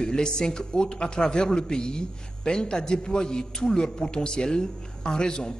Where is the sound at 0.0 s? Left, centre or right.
Centre.